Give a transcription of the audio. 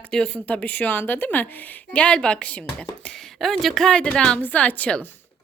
Diyorsun tabii şu anda, değil mi? Gel bak şimdi. Önce kaydırağımızı açalım.